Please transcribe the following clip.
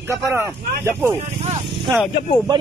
Kapara, Japo. Japo.